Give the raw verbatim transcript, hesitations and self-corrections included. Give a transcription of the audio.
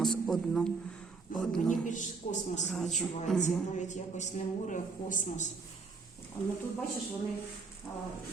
Одно. Одно. Мені більш космос відчувається, навіть якось не море, а космос. Ну тут, бачиш, вони а,